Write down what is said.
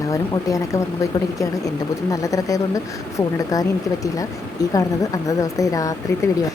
എല്ലാവരും വോട്ട് ചെയ്യാനൊക്കെ വന്നു പോയിക്കൊണ്ടിരിക്കുകയാണ്. എന്റെ ബൂത്തിൽ നല്ല തിരക്കായതുകൊണ്ട് ഫോൺ എടുക്കാനും എനിക്ക് പറ്റിയില്ല. ഈ കാണുന്നത് അന്നത്തെ ദിവസത്തെ രാത്രിയത്തെ വീഡിയോ.